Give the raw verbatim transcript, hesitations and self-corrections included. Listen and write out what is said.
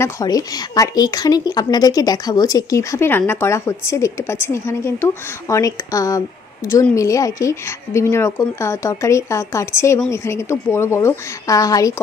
ঘরে। আর এইখানে আপনাদেরকে দেখাবো যে কিভাবে রান্না করা হচ্ছে। দেখতে পাচ্ছেন এখানে কিন্তু অনেক জন মিলে আর কি বিভিন্ন রকম তরকারি কাটছে এবং এখানে কিন্তু বড় বড় হাঁড়ি।